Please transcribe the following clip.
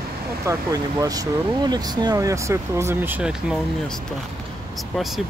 Вот такой небольшой ролик снял я с этого замечательного места. Спасибо.